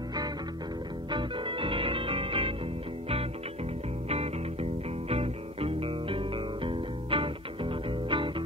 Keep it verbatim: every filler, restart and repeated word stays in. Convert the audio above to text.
(no speech)